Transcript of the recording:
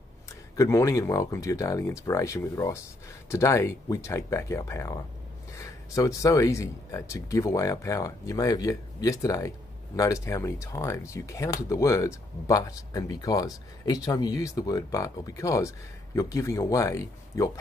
Good morning and welcome to your Daily Inspiration with Ross. Today, we take back our power. So it's so easy to give away our power. You may have yesterday noticed how many times you counted the words but and because. Each time you use the word but or because, you're giving away your